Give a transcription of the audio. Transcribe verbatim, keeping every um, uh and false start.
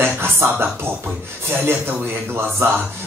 Коса до попы, фиолетовые глаза.